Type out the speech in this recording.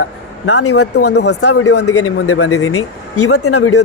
ನಾನಿವತ್ತು ಒಂದು ಹೊಸ ವಿಡಿಯೋ ಒಂದಿಗೆ ನಿಮ್ಮ ಮುಂದೆ ಬಂದಿದ್ದೀನಿ. ಇವತ್ತಿನ ವಿಡಿಯೋ.